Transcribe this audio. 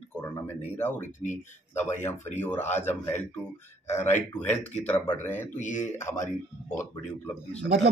Corona में नहीं रहा और इतनी दवाइयाँ फ्री, और आज हम right to health की तरफ बढ़ रहे हैं, तो ये हमारी बहुत बड़ी उपलब्धि। मतलब।